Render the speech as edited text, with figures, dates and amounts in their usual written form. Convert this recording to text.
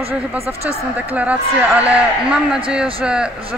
Może chyba za wczesną deklarację, ale mam nadzieję, że